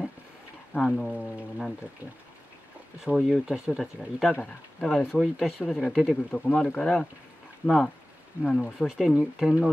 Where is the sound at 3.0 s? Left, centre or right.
Centre.